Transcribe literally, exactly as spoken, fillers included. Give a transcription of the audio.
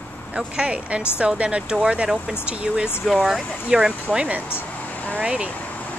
Okay, and so then a door that opens to you is your Employment. Your employment. Alrighty.